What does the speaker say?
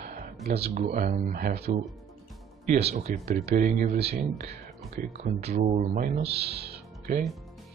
Let's go and have to, yes, okay, preparing everything. Okay, control minus, okay.